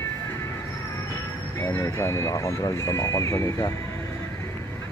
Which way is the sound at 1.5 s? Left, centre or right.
Left.